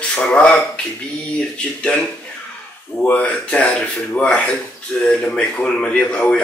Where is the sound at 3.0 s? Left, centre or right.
Centre.